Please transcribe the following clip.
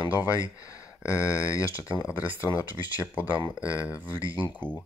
Jeszcze ten adres strony oczywiście podam w linku.